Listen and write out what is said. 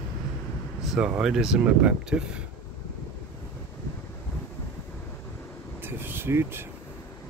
So, heute sind wir beim TÜV. TÜV Süd.